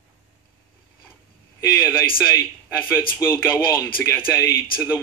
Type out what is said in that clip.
Here, they say, efforts will go on to get aid to the